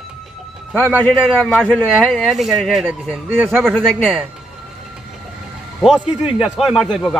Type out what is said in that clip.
6 মাস এটা মাস হলো, হ্যাঁ, এটা দিছেন 2 6 বছর যাক না। বস কি তুই না 6 মাস যাইব।